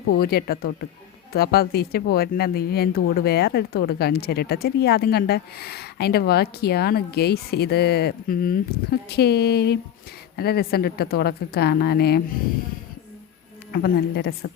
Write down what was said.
പോരട്ടോ thought. അപ്പോൾ അത് തിരിച്ച് പോരുന്ന ഞാൻ തോട് വേറൊരു തോട് കാണിച്ചു തരാം കേട്ടോ. ചെറിയ ആദ്യം കണ്ട അതിന്റെ ബാക്കിയാണ് ഗെയ്സ് ഇത്. ഓക്കേ, നല്ല രസമുണ്ട് കേട്ടോ തോടൊക്കെ കാണാൻ. അപ്പം നല്ല രസം.